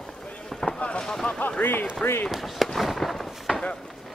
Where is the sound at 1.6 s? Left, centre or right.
Left.